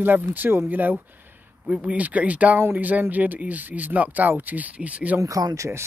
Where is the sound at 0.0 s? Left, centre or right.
Right.